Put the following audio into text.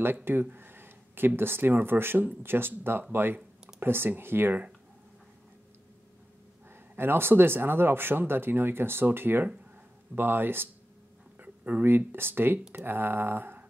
Like to keep the slimmer version just that by pressing here. And also there's another option that you can sort here by read state.